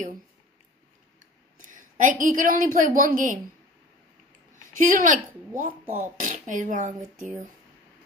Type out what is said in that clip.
Like, you could only play one game. She's like, what the is wrong with you?